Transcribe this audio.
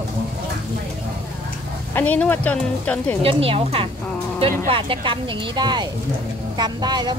อันนี้นวดจนถึง จนเหนียวค่ะ อ๋อ จนกว่าจะกำอย่างนี้ได้กำได้แล้ว